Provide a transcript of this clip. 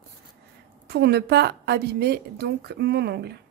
Pour ne pas abîmer donc mon ongle.